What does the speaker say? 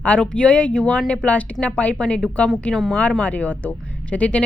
આરોપીઓએ યુવાનને પ્લાસ્ટિકના પાઇપ અને ઢુક્કા મૂકીનો માર માર્યો હતો, જેથી તેને